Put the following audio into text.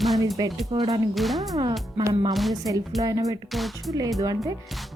మనం ఇది పెట్టుకోవడానికి కూడా మనం మామూలుగా సెల్ఫ్లో అయినా పెట్టుకోవచ్చు, లేదు అంటే.